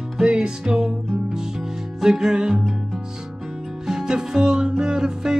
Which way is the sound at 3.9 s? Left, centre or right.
Centre.